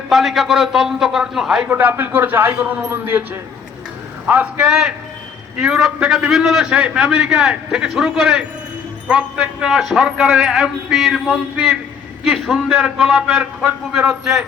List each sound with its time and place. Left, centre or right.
0.1 s a man's voice: centre
1.6 s a man's voice: right
4.3 s a man's voice: centre
4.7 s a man's voice: centre
13.3 s a man's voice: centre